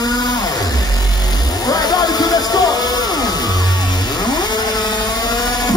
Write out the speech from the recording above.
Right, barbecue, let's go.